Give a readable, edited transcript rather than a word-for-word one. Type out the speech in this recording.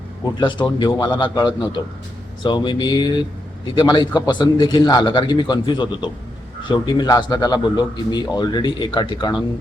कुठलं स्टोन घेऊ मला ना कळत नव्हतं. सो मी मी तिथे मला इतकं पसंत देखील नाही आलं, कारण की मी कन्फ्यूज होत होतो. शेवटी मी लास्टला त्याला बोललो की मी ऑलरेडी एका ठिकाणाहून.